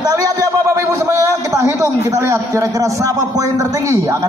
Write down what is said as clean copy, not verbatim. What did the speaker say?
Kita lihat ya Bapak Ibu semuanya, kita hitung, kita lihat kira-kira siapa poin tertinggi akan.